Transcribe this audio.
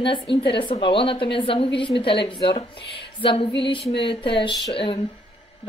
Nas interesowało, natomiast zamówiliśmy telewizor. Zamówiliśmy też.